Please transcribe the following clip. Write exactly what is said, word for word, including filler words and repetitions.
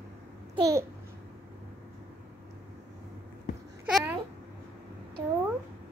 Three. One, two.